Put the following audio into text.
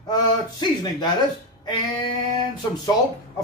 Seasoning, that is, and some salt.